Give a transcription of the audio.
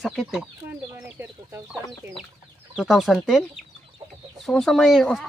Sakit eh. Kuan man ni sir, 2010. 2010? So unsa may